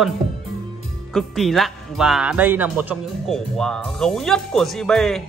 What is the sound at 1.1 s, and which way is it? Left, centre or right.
Speech, centre.